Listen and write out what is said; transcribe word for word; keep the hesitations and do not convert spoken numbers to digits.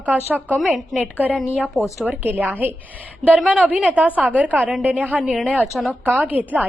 अशा कमेंट नेटकऱ्यांनी या पोस्टवर केल्या आहे. दरम्यान, अभिनेता सागर कारंडेने हा निर्णय अचानक का घेतला?